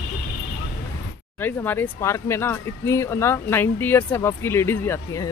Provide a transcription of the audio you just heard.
Guys हमारे इस park में ना इतनी ना 90 ईयर्स से अबव की लेडीज़ भी आती हैं।